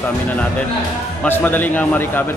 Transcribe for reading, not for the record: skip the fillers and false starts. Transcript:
Stamina natin. Mas madali nga ma-recover.